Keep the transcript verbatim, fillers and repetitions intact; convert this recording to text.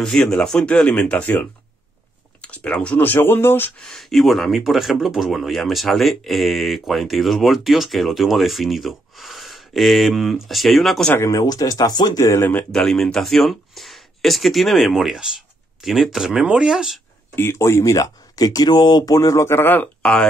Enciende la fuente de alimentación. Esperamos unos segundos y bueno, a mí por ejemplo, pues bueno, ya me sale eh, cuarenta y dos voltios, que lo tengo definido. Eh, si hay una cosa que me gusta de esta fuente de, de alimentación es que tiene memorias. Tiene tres memorias y oye, mira, que quiero ponerlo a cargar a